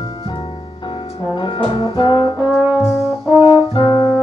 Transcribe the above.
(no speech)